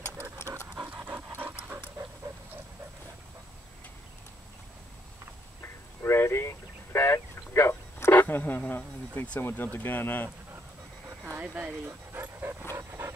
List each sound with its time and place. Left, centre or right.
0.7 s pant: centre
1.0 s pant: right
6.0 s a sound: left
8.1 s speech: left
9.4 s speech: left
11.5 s speech: right
12.7 s dog: right